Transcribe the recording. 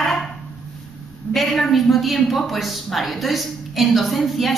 Verlo al mismo tiempo, pues varios. Entonces, en docencia.